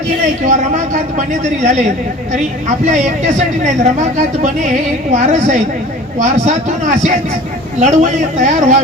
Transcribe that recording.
नाही किंवा रमाकांत बने जरी झाले तरी आपल्या एकट्यासाठी नाही, रमाकांत बने हे एक वारस आहेत. वारसातून असेच लढवय्ये तयार व्हावे.